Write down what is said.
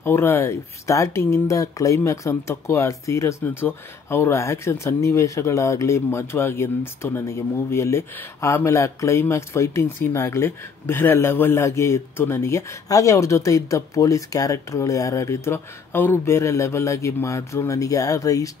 ಅವರ ಸ್ಟಾರ್ಟಿಂಗಿಂದ ಕ್ಲೈಮ್ಯಾಕ್ಸ್ ಅಂತಕ್ಕೂ ಆ ಸೀರಿಯಸ್ನೆಸ್ಸು, ಅವರ ಆ್ಯಕ್ಷನ್ ಸನ್ನಿವೇಶಗಳಾಗಲಿ ಮಜವಾಗಿ ಅನ್ನಿಸ್ತು ನನಗೆ ಮೂವಿಯಲ್ಲಿ. ಆಮೇಲೆ ಆ climax fighting scene ಆಗಲಿ ಬೇರೆ ಲೆವೆಲ್ ಆಗೇ ಇತ್ತು ನನಗೆ. ಹಾಗೆ ಅವ್ರ ಜೊತೆ ಇದ್ದ ಪೊಲೀಸ್ ಕ್ಯಾರೆಕ್ಟರ್ಗಳು ಯಾರ್ಯಾರಿದ್ರೋ ಅವರು ಬೇರೆ ಲೆವೆಲಾಗಿ ಮಾಡಿದ್ರು ನನಗೆ. ಆದರೆ ಇಷ್ಟು.